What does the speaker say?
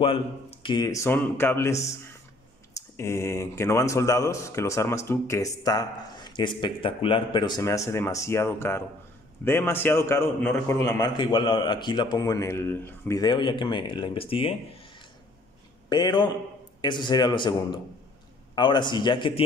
¿Cuál? Que son cables que no van soldados, que los armas tú, que está espectacular, pero se me hace demasiado caro. Demasiado caro, no recuerdo la marca, igual aquí la pongo en el video ya que me la investigue. Pero eso sería lo segundo. Ahora sí, ya que